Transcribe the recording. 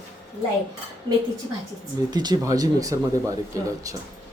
नाही, मेथीची भाजी. मेथीची भाजी मिक्सरमध्ये बारीक केलं. अच्छा.